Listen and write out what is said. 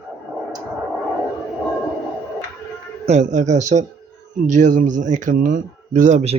Evet arkadaşlar, cihazımızın ekranını güzel bir şekilde.